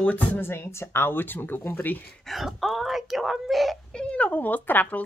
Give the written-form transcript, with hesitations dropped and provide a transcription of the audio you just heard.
Última, gente, a última que eu comprei. Ai, que eu amei! Não vou mostrar pra